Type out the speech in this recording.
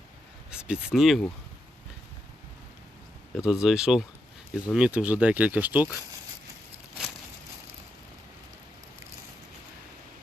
З-під снігу. Я тут зайшов і замітив вже декілька штук.